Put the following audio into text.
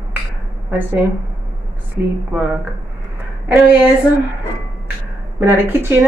I say sleep mark. Anyways, I'm in the kitchen.